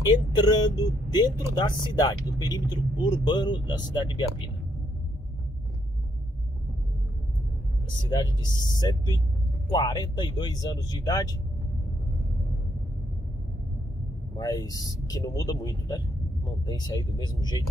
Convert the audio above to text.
Entrando dentro da cidade, do perímetro urbano da cidade de Ibiapina. Cidade de 142 anos de idade, mas que não muda muito, né? Mantém-se aí do mesmo jeito.